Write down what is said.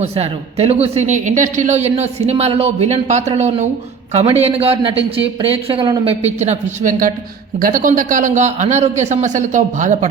మూశారు. తెలుగు సినీ ఇండస్ట్రీలో ఎన్నో సినిమాలలో విలన్ పాత్రలోనూ కమెడియన్గా నటించి ప్రేక్షకులను మెప్పించిన ఫిష్ వెంకట్ గత కొంతకాలంగా అనారోగ్య సమస్యలతో బాధపడుతున్నారు.